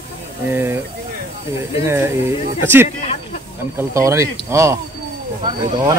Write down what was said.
Enge Tachhip kan kal dawn a ni. Aw, phei dawn.